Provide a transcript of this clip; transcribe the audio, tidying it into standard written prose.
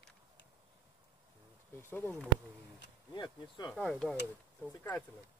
Ты все должен был? Нет, не все. А, да, Отсекателем.